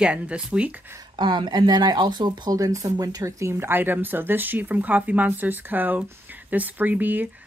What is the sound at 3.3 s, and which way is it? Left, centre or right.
Speech, right.